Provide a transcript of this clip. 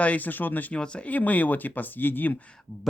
если что, начнется, и мы его типа съедим.